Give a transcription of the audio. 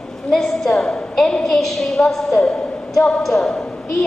Mr. M. K. Srivastav, Dr. P.